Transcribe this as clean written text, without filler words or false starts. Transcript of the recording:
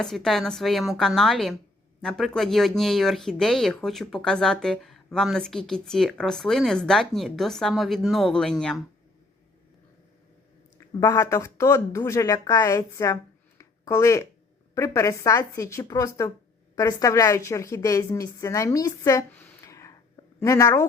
Вас вітаю на своєму каналі. На прикладі однієї орхідеї хочу показати вам, наскільки ці рослини здатні до самовідновлення. Багато хто дуже лякається, коли при пересадці чи просто переставляючи орхідеї з місця на місце, ненароком.